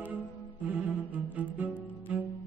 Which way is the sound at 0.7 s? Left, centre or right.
Right.